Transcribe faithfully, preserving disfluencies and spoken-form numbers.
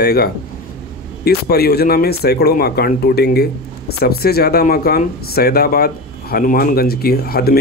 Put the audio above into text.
जाएगा। इस परियोजना में सैकड़ों मकान टूटेंगे। सबसे ज़्यादा मकान सैदाबाद हनुमानगंज की हद में।